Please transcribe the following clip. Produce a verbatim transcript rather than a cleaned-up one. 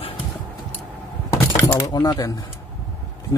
Power on natin.